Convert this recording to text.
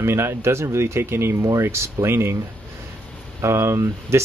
I mean, it doesn't really take any more explaining. This